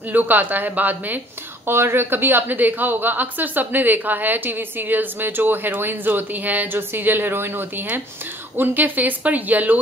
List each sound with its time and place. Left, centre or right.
0.1 s a woman's voice: right
1.7 s a woman's voice: right